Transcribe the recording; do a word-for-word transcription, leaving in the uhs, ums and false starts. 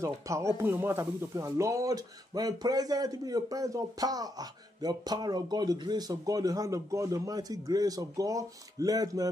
Of power. Open your mouth and begin to pray. Lord, my presence be a presence of power. The power of God, the grace of God, the hand of God, the mighty grace of God. Let my